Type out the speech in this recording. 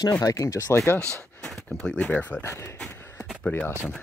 Snow hiking just like us, completely barefoot. Pretty awesome.